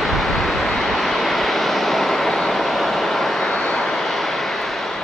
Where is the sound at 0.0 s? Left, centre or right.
Centre.